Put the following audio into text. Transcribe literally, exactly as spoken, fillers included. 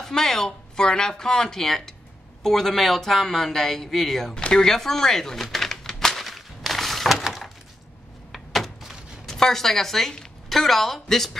Mail for enough content for the Mail Time Monday video. Here we go from Redling. First thing I see, two dollars. This